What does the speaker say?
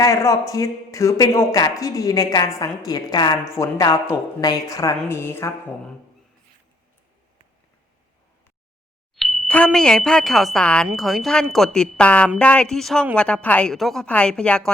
ได้รอบทิศ ถือเป็นโอกาสที่ดีในการสังเกตการฝนดาวตกในครั้งนี้ครับผม ถ้าไม่อยากให้พลาดข่าวสาร ขอให้ท่านกดติดตามได้ที่ช่องวัตภัยอุทกภัยพยากร